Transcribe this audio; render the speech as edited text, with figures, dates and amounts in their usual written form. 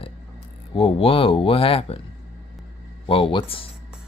Whoa, whoa, what happened? Whoa, what's...